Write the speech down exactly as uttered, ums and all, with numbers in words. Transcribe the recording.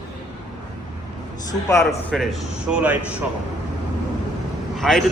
Super fresh, show light সহ। Hydro.